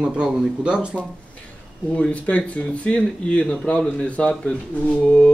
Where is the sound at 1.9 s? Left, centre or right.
Left.